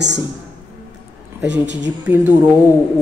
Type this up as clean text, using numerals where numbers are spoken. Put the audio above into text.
Assim, a gente pendurou.